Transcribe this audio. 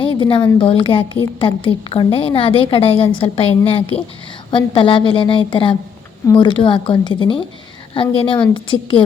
ಇದನ್ನು ಒಂದು ಬೌಲ್ಗೆ ಹಾಕಿ ತೆಗ್ದು ಇಟ್ಕೊಂಡೆ. ಇನ್ನು ಅದೇ ಕಡಾಯಿಗೆ ಒಂದು ಸ್ವಲ್ಪ ಎಣ್ಣೆ ಹಾಕಿ ಒಂದು ಪಲಾವ್ ಎಲೆನ ಈ ಥರ ಮುರಿದು ಹಾಕ್ಕೊತಿದ್ದೀನಿ. ಹಾಗೇನೆ ಒಂದು ಚಿಕ್ಕ.